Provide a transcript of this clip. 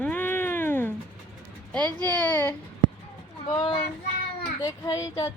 এই যে বল দেখাই যাচ্ছে।